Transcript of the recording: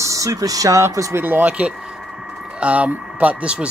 Super sharp as we'd like it, but this was